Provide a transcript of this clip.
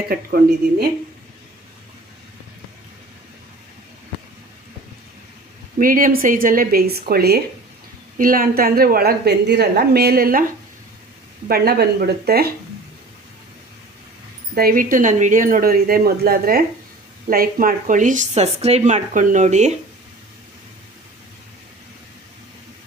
ಕಟ್ಕೊಂಡಿದ್ದೀನಿ. Medium ಸೈಜಲ್ಲೇ ಬೇಯಿಸ್ಕೊಳ್ಳಿ, ಇಲ್ಲ ಅಂತ ಅಂದರೆ ಒಳಗೆ ಬೆಂದಿರಲ್ಲ, ಮೇಲೆಲ್ಲ ಬಣ್ಣ ಬಂದ್ಬಿಡುತ್ತೆ. ದಯವಿಟ್ಟು ನನ್ನ ವಿಡಿಯೋ ನೋಡೋರು ಇದೆ ಮೊದಲಾದರೆ ಲೈಕ್ ಮಾಡ್ಕೊಳ್ಳಿ, ಸಬ್ಸ್ಕ್ರೈಬ್ ಮಾಡ್ಕೊಂಡು ನೋಡಿ.